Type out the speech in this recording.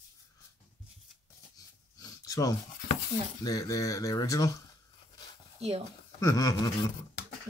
Smell. No. The original? Ew.